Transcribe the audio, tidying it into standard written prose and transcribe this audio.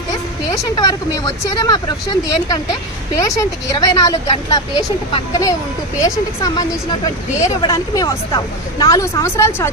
Patient వరకు మేము వచ్చేదే మా ప్రొఫెషన్ దేనికంటే పేషెంట్కి 24 గంటల పేషెంట్ పక్కనే ఉంటూ పేషెంట్కి సంబంధించినటువంటి కేర్ ఇవ్వడానికి మేము వస్తాం. 4 సంవత్సరాలు.